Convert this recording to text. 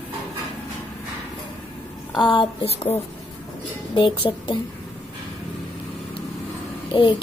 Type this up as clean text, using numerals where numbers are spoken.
आप इसको देख सकते हैं। एक।